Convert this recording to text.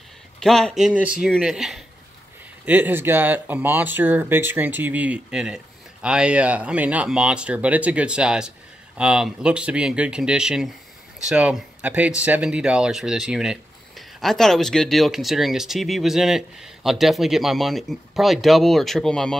Got in this unit, it has got a monster big screen TV in it. I mean, not monster, but it's a good size. Looks to be in good condition. So I paid $70 for this unit. I thought it was a good deal considering this TV was in it. I'll definitely get my money, probably double or triple my money.